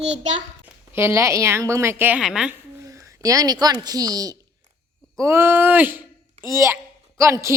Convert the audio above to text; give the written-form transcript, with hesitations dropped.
นี่จ้ะ เห็นแล้วอีหยังเบิ่งแม่แกะให้มา อีหยังนี่ก้อนขี้ อุ้ยเอียก้อนขี้